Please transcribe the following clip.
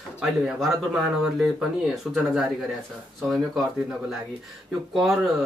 अहिले यहाँ भरतपुर महानगरले पनि सूचना जारी गरेको छ समयमै कर तिर्नको लागि। यो कर।